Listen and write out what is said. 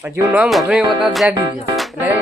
પણ જેવું નામ વાપર્યું એવો તરત જાગી ગયો એટલે.